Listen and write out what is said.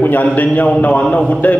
አንደኛውና ዋናው ጉዳይ።